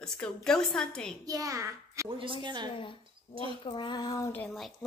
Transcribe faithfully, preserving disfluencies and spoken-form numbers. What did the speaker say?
Let's go ghost hunting. Yeah. We're just gonna walk around and like.